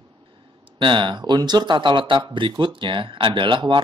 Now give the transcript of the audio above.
Nah, unsur tata letak berikutnya adalah warna.